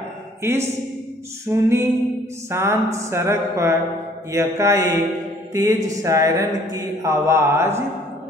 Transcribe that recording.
इस सुनी शांत सड़क पर यकायक तेज सायरन की आवाज़।